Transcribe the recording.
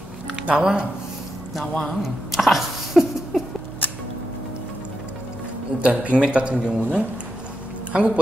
나와, 나와. 아. 일단 빅맥 같은 경우는 한국보다.